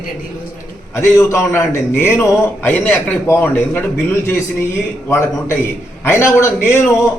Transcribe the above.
అదే చెబుతా ఉన్నా అంటే నేను అవన్నీ ఎక్కడికి పోవండి, ఎందుకంటే బిల్లులు చేసినవి వాళ్ళకి ఉంటాయి. అయినా కూడా నేను